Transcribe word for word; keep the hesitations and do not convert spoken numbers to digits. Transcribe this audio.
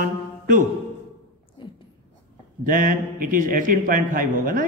Two, then it is eighteen point five होगा ना।